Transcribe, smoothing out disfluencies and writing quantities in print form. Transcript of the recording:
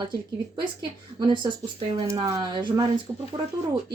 Тільки відписки, вони все спустили на Жмеринську прокуратуру.